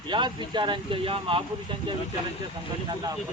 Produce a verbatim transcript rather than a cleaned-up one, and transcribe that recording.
याच विचारांच्या, या महापुरुषांच्या विचारांच्या संघटनांना आपण.